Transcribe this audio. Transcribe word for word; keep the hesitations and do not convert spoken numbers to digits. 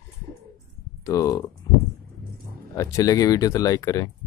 तो अच्छी लगी वीडियो तो लाइक करें।